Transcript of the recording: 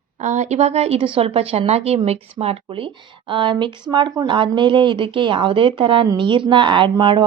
ಇವಾಗ ಇದು ಸ್ವಲ್ಪ ಚೆನ್ನಾಗಿ ಮಿಕ್ಸ್ ಮಾಡ್ಕೊಳ್ಳಿ. ಮಿಕ್ಸ್ ಮಾಡ್ಕೊಂಡು ಆದಮೇಲೆ ಇದಕ್ಕೆ ಯಾವುದೇ ಥರ ನೀರನ್ನ ಆ್ಯಡ್ ಮಾಡೋ.